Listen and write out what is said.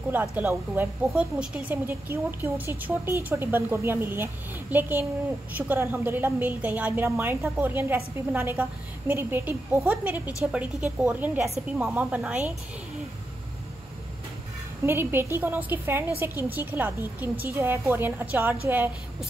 बिल्कुल आजकल आउट हुआ है। बहुत मुश्किल से मुझे क्यूट क्यूट सी छोटी छोटी बंद गोभियाँ मिली हैं, लेकिन शुक्र अल्हम्दुलिल्लाह मिल गई। आज मेरा माइंड था कोरियन रेसिपी बनाने का। मेरी बेटी बहुत मेरे पीछे पड़ी थी कि कोरियन रेसिपी मामा बनाएं। मेरी बेटी को ना उसकी फ्रेंड ने उसे किमची खिला दी। किमची जो है कोरियन अचार जो है।